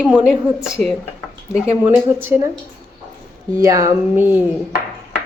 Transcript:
মনে হচ্ছে, দেখে মনে হচ্ছে না ইয়াম্মি।